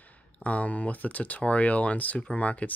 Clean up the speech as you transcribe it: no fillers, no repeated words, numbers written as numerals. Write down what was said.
With the tutorial and supermarket